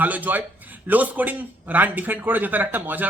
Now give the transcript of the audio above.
ভালো জয়। Low scoring run defend করে জেতার একটা মজা।